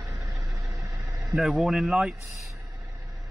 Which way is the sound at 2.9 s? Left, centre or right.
Right.